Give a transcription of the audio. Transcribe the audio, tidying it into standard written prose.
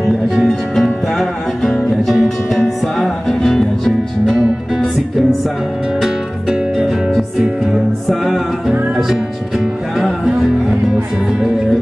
E a gente cantar, e a gente dançar, e a gente não se cansar de ser criança, a gente brincar, a nossa.